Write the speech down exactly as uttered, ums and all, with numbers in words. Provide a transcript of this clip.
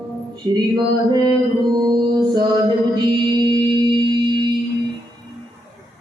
Shri Waheguru Sahib ji.